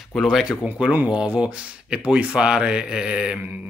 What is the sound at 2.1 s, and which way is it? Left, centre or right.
Speech, right.